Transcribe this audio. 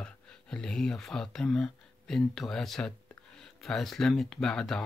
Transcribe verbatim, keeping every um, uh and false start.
اللي هي فاطمة بنت أسد، فأسلمت بعد.